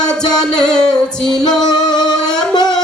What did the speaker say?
জানে ছিল।